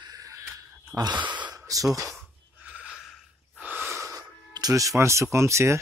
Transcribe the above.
So tourist wants to come here.